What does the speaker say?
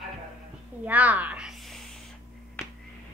Yes.